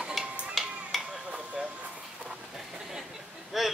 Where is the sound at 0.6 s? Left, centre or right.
Centre.